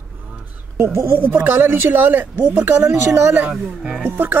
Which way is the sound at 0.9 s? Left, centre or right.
Right.